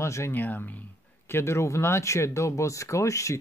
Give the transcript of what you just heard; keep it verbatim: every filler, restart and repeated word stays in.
Marzeniami. Kiedy równacie do boskości.